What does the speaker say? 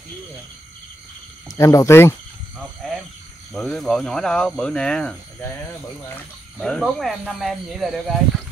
Em đầu tiên. Một em. Bự bộ nhỏ đâu, bự nè. Đây nó bự mà. Bự. 4 em 5 em vậy là được rồi.